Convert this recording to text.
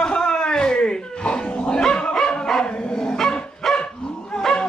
No!